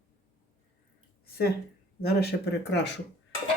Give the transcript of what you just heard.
Все, зараз ще перекрашу.